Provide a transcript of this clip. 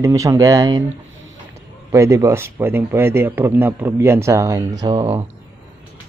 Mo siyang gayahin. Pwede, boss, pwedeng pwede, approve na approve yan sa akin. So,